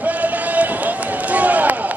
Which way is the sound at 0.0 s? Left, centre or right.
Right.